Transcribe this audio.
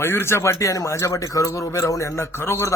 मयूरच्या पाठी आणि माझ्या पाठी खरोखर उभे राहून यांना खरोखर.